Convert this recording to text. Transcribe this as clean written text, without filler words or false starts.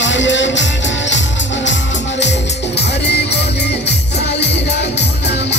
राम राम रे हरि बोली।